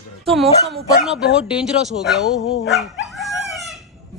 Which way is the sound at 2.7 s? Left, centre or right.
Centre.